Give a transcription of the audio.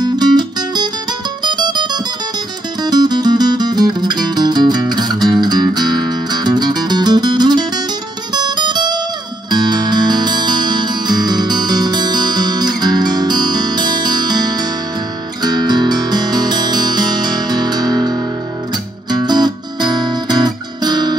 (no speech)